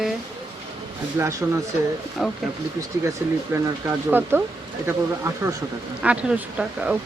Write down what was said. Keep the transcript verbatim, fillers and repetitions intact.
ব্লাশন আছে, ওকে। লিপস্টিক আছে, lip liner, কাজল। কত? এটা পড়বে আঠারোশো টাকা। আঠারোশো টাকা। ওকে।